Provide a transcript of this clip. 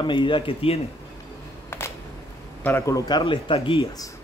Medida que tiene para colocarle estas guías.